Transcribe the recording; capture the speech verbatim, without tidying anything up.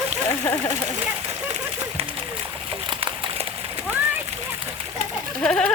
โอ้ยเปียก